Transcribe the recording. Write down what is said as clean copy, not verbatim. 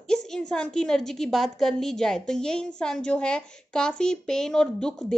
इस इंसान की एनर्जी की बात कर ली जाए तो ये इंसान जो है काफ़ी पेन और दुख।